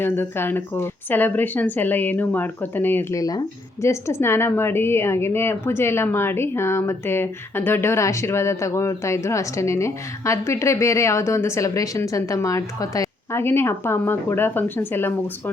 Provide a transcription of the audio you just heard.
ಒಂದು ಕಾರಣಕ್ಕೂ ಸೆಲೆಬ್ರೇಷನ್ಸ್ ಎಲ್ಲ ಏನೂ ಮಾಡ್ಕೋತಾನೆ ಇರಲಿಲ್ಲ. ಜಸ್ಟ್ ಸ್ನಾನ ಮಾಡಿ, ಹಾಗೆಯೇ ಪೂಜೆ ಎಲ್ಲ ಮಾಡಿ, ಮತ್ತು ದೊಡ್ಡವರ ಆಶೀರ್ವಾದ ತಗೊಳ್ತಾ ಇದ್ರು ಅಷ್ಟೇನೆ. ಅದು ಬಿಟ್ಟರೆ ಬೇರೆ ಯಾವುದೋ ಒಂದು ಸೆಲೆಬ್ರೇಷನ್ಸ್ ಅಂತ ಮಾಡ್ಕೋತಾ. ಹಾಗೆಯೇ ಅಪ್ಪ ಅಮ್ಮ ಕೂಡ ಫಂಕ್ಷನ್ಸ್ ಎಲ್ಲ ಮುಗಿಸ್ಕೊಂಡು.